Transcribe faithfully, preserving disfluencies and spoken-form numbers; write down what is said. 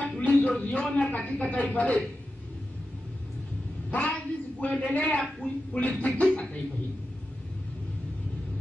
Tulizoziona katika taifa letu hazikuendelea kulitikisa taifa hili.